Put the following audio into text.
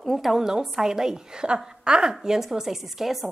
Então não saia daí. Ah, e antes que vocês se esqueçam,